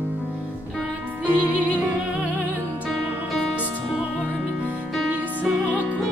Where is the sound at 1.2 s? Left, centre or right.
Right.